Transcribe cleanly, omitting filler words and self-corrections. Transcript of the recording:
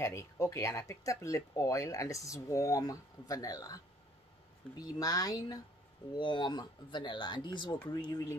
Headache. Okay, and I picked up lip oil, and this is warm vanilla. Be Mine Warm Vanilla. And these work really, really